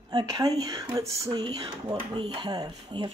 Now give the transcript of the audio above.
Okay, let's see what we have. We have